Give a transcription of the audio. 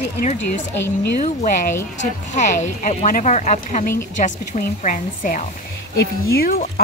To introduce a new way to pay at one of our upcoming Just Between Friends sale. If you